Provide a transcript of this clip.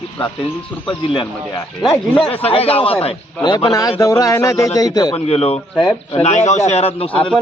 प्रातिनिधिक स्वरूपात जिल्ह्यांमध्ये आहे. नाही, सगळ्या गावात आहे. नाही, पण आज दौरा आहे ना त्याच्या इथं. पण गेलो साहेब, सगळ्यात नायगाव शहरात नुकसान झालं. आपण.